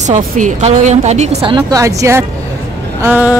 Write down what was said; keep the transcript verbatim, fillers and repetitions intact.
Sofi. Kalau yang tadi ke sana ke Ajyad. Uh,